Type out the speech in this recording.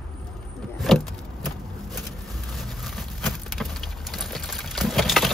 Yeah.